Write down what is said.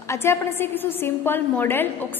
આજે આપણે શીખીશું સિમ્પલ મોડેલ.